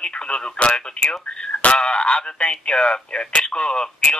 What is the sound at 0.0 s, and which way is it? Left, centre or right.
Speech, left.